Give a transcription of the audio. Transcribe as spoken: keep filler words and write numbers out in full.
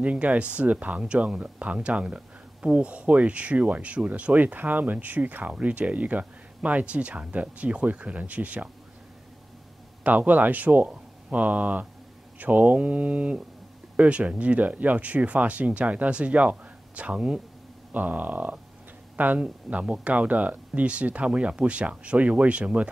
应该是膨胀的，膨胀的，不会去萎缩的，所以他们去考虑这一个卖资产的机会可能是小。倒过来说，啊，从二选一的要去发新债，但是要承呃担那么高的利息，他们也不想，所以为什么？